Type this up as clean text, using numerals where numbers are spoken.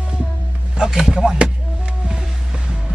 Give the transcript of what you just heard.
Okay, come on.